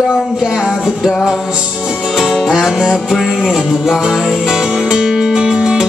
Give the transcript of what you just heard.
Don't gather dust, and they're bringing the light.